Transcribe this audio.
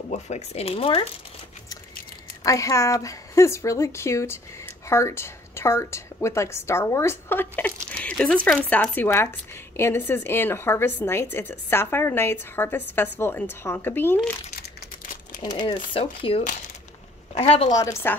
Woofwicks anymore. I have this really cute heart tart with like Star Wars on it. This is from Sassy Wax, and this is in Harvest Nights. It's Sapphire Nights, Harvest Festival, and Tonka Bean. And it is so cute. I have a lot of